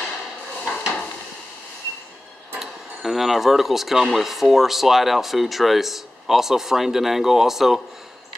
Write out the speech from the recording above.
And then our verticals come with 4 slide out food trays, also framed in angle, also.